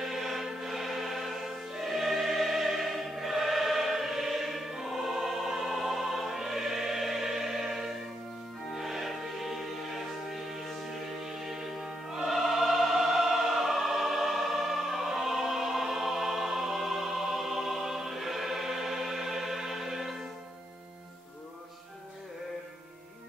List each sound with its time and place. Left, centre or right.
0.0 s music: centre